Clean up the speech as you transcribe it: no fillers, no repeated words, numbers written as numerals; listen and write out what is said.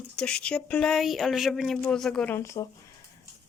Też cieplej, ale żeby nie było za gorąco.